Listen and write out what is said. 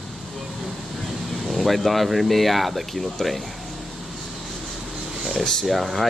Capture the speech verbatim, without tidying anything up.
Vai dar uma avermelhada aqui no trem. Esse é a